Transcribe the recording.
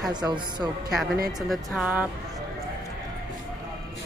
Has also cabinets on the top.